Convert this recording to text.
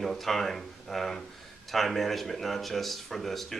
Time management, not just for the students.